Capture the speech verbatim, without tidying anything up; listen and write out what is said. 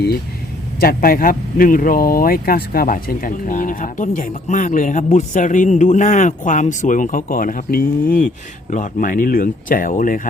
จัดไปครับ หนึ่งร้อยเก้าสิบเก้า บาทเช่นกันครับนี้นะครับต้นใหญ่มากๆเลยนะครับ บุษรินดูหน้าความสวยของเขาก่อนนะครับ นี่หลอดใหม่นี่เหลืองแจ๋วเลยครับ